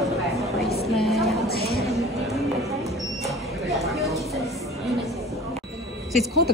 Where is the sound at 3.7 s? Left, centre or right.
Centre.